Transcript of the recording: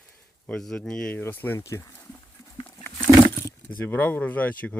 Ось з однієї рослинки зібрав врожайчик.